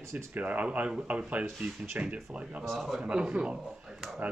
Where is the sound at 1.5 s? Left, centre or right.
Centre.